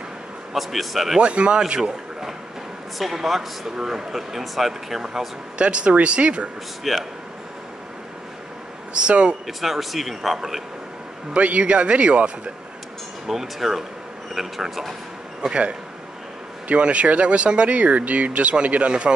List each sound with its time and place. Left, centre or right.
0.5 s speech: centre
1.2 s speech: right
3.0 s speech: centre
5.6 s speech: right
6.8 s speech: centre
8.9 s speech: right
9.5 s speech: centre
11.3 s speech: right
13.3 s speech: centre
16.6 s speech: right